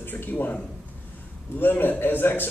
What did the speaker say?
Tricky one. Limit as x